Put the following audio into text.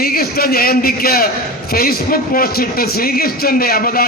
Sreekrishna ജയന്തിക്ക് Facebook പോസ്റ്റിട്ട് ശ്രീകൃഷ്ണന്റെ.